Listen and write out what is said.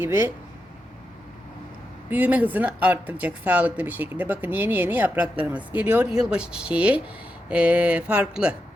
Gibi büyüme hızını arttıracak sağlıklı bir şekilde. Bakın yeni yeni yapraklarımız geliyor. Yılbaşı çiçeği farklı.